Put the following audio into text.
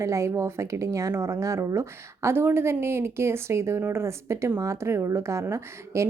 Live ഓഫാക്കിയിട്ട് ഞാൻ ഉറങ്ങാറുള്ളൂ. അതുകൊണ്ട് തന്നെ എനിക്ക് ശ്രീതുവിനോട് റെസ്പെക്റ്റ് മാത്രമേ ഉള്ളൂ. കാരണം.